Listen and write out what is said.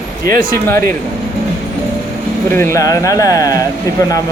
AC மாதிரி இருக்கும், புரியுதுங்களா? அதனால் இப்போ நாம்.